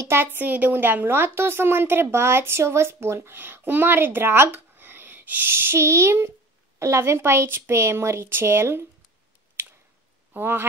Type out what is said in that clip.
Uitați de unde am luat-o, să mă întrebați și eu vă spun. Cu mare drag. Și îl avem pe aici pe măricel. Oh,